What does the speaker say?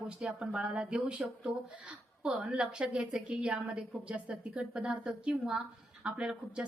गोष्टी आपण बाळाला देऊ शकतो. पण लक्षात घ्यायचं की यामध्ये खूप जास्त तिखट पदार्थ किंवा आपल्याला खूप जास्त